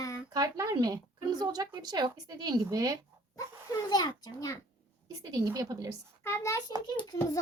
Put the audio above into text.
Kalpler mi? Kırmızı olacak diye bir şey yok. İstediğin gibi, Kırmızı yapacağım ya. İstediğin gibi yapabilirsin. Kalpler çünkü kırmızı.